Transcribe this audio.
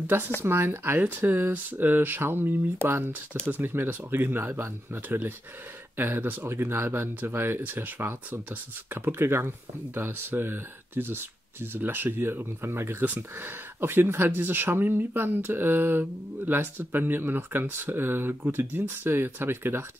Das ist mein altes Xiaomi Mi Band. Das ist nicht mehr das Originalband natürlich. Das Originalband, weil ist ja schwarz und das ist kaputt gegangen. Da ist diese Lasche hier irgendwann mal gerissen. Auf jeden Fall, dieses Xiaomi Mi Band leistet bei mir immer noch ganz gute Dienste. Jetzt habe ich gedacht,